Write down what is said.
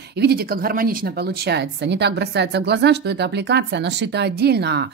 И видите, как гармонично получается. Не так бросается в глаза, что эта аппликация нашита отдельно,